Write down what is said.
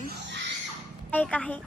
एक आहे.